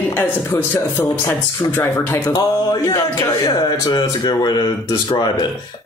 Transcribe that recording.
As opposed to a Phillips head screwdriver type of Oh, yeah, okay, yeah, actually, that's a good way to describe it.